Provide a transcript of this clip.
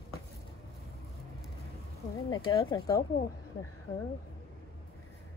Cái này cái ớt này tốt luôn. Đó.